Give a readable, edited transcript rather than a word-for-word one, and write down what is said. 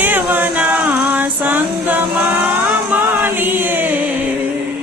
દેવના સંગમાં મળીએ.